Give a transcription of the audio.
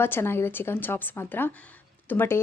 ಚೆನ್ನಾಗಿದೆ chicken chops ಮಾತ್ರ ತುಂಬ.